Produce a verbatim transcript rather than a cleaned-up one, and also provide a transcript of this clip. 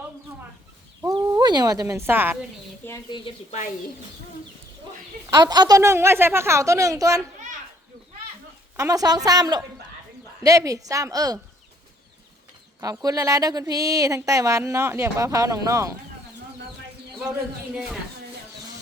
โอ้ยยังว่าจะเป็นศาสตร์ คืนนี้เที่ยงตีจะสิไป เอาเอาตัวหนึ่งไว้ใส่ผ้าขาวตัวหนึ่งตัว เอามาสองสามลูก เด้พี่สามเออ ขอบคุณหลายๆเด้อคุณพี่ทั้งไต้หวันเนาะเลี้ยงปลาเผาน้อง เว้าเรื่องจริงเลยนะ